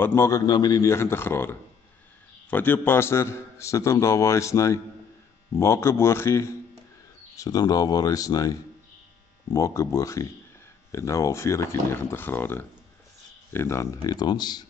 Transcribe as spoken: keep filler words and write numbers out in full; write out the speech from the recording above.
Wat maak ek nou met die negentig grade? Vat jou passer, sit hom daar waar hy sny, maak 'n bogie, sit hom daar waar hy sny, maak 'n bogie en nou halveer ek die negentig grade en dan het ons.